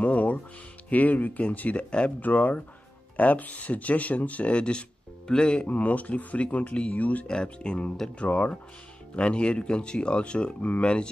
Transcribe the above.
More. Here you can see the app drawer, app suggestions, display mostly frequently used apps in the drawer. And here you can see also manage.